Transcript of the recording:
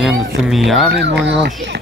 I onda se mi javimo još.